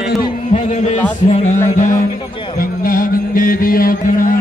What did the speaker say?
भज विश्वनाथं गंगा गंगेति।